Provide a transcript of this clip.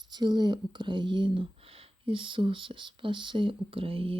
Зціли Україну. Ісусе, спаси Україну.